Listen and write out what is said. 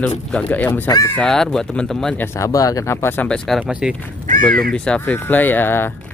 Gagak yang besar-besar buat teman-teman ya sabar, kenapa sampai sekarang masih belum bisa free fly ya.